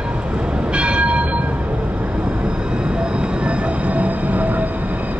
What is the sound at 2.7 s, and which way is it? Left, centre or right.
Train, right.